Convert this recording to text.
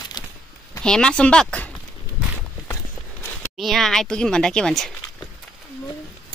हेमा सुम्बक यहाँ आइपुग्यौँ भन्दा के भन्छ?